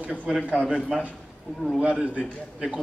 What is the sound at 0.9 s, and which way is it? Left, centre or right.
Speech, centre.